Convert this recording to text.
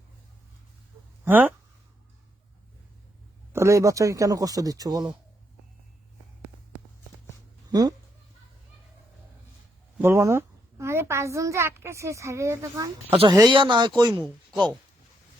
হ্যাঁ, তাহলে এই বাচ্চাকে কেন কষ্ট দিচ্ছ বলো? হুম, বলবো না? আমাদের পাঁচজন যে আটকেছে ছাড়িয়ে তখন। আচ্ছা, হেইয়া না কইমু কও।